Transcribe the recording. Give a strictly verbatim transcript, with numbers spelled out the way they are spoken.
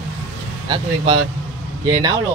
Rất tuyệt vời. Về nấu luôn.